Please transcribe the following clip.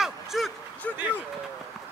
Shoot! Shoot you!